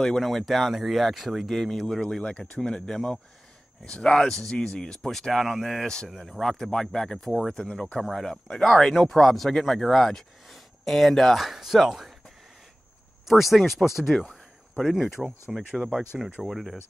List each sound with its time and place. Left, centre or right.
0.2 s speech: centre
2.9 s speech: centre
13.3 s speech: centre
14.1 s speech: centre
14.8 s speech: centre
16.4 s speech: centre